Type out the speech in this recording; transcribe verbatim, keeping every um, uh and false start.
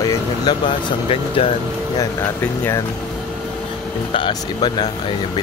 Ayan yung labas, hanggang dyan. Yan, atin yan. Yung taas, iba na. Ayan yung